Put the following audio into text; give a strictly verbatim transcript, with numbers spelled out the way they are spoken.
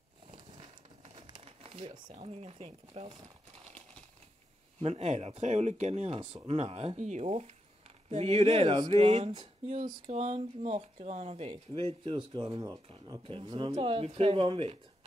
Jag ser ingenting på påsen. Men är det tre olika nyanser? Nej. Jo. Den Jo, det är där ljusgrön, vit. Ljusgrön, mörkgrön och vit. Vit, ljusgrön och mörkgrön. Okej, men om vi, Så tar jag tre. vi Provar en vit.